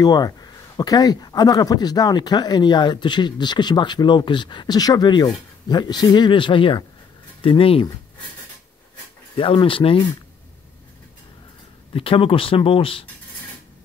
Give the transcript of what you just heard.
Ore. Okay, I'm not going to put this down in the description box below because it's a short video. See, here it is right here. The name, the element's name, the chemical symbols.